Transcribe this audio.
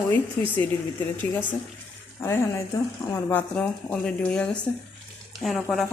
ওই থুইছে এটির ভিতরে, ঠিক আছে। আর এখানে তো আমার ভাতটাও অলরেডি হয়ে গেছে। এখানে করা।